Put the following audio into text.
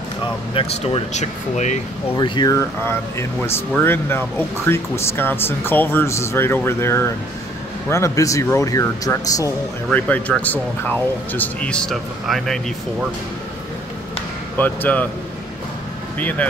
Next door to Chick-fil-A over here we're in Oak Creek, Wisconsin. Culver's is right over there, and we're on a busy road here, Drexel, and right by Drexel and Howell, just east of I-94. But being that